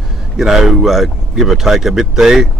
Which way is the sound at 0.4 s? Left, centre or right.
Centre.